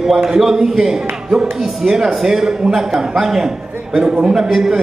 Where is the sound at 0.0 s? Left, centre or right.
Centre.